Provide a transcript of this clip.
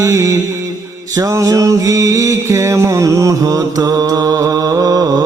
সঙ্গী কেমন হতো।